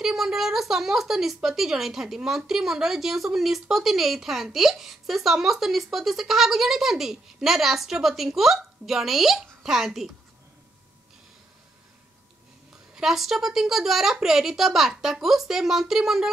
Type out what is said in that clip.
ମନ୍ତ୍ରିମଣ୍ଡଳର ସମସ୍ତ ନିଷ୍ପତ୍ତି ଜଣାଇଥାନ୍ତି। ମନ୍ତ୍ରିମଣ୍ଡଳ ଯେଉଁ ସବୁ ନିଷ୍ପତ୍ତି ନେଇଥାନ୍ତି, ସେ ସମସ୍ତ ନିଷ୍ପତ୍ତି ସେ କାହାକୁ ଜଣାଇଥାନ୍ତି ନା ରାଷ୍ଟ୍ରପତିଙ୍କୁ ଜଣେଇଥାନ୍ତି। ରାଷ୍ଟ୍ରପତିଙ୍କ ଦ୍ୱାରା ପ୍ରେରିତ ବାର୍ତ୍ତାକୁ ସେ ମନ୍ତ୍ରିମଣ୍ଡଳ।